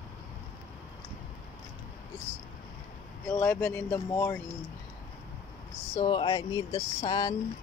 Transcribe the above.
It's 11 in the morning, so I need the sun.